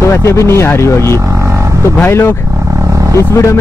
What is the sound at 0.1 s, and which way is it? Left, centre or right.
A man's voice, left.